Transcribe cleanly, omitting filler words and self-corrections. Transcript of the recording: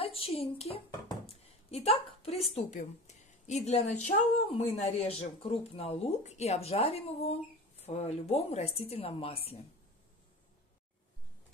Начинки. Итак, приступим. И для начала мы нарежем крупно лук и обжарим его в любом растительном масле.